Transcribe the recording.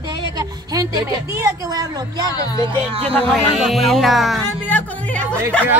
De ella, que gente metida que voy a bloquear. ¿De qué? ¿Quién está hablando? Abuela.